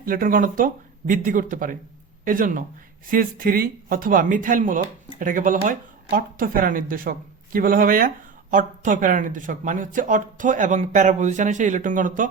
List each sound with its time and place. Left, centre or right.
0.0 s speech: right